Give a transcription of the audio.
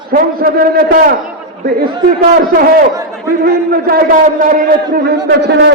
সংসদের নেতা, স্পিকার সহ বিভিন্ন জায়গার নারী নেতৃবৃন্দ ছিলেন।